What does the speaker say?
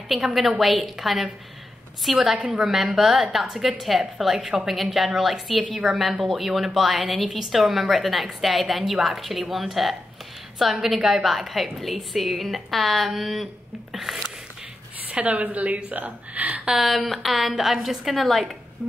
I think I'm gonna wait, kind of see what I can remember. That's a good tip for like shopping in general, like see if you remember what you want to buy, and then if you still remember it the next day, then you actually want it. So I'm gonna go back hopefully soon. Said I was a loser. And I'm just gonna like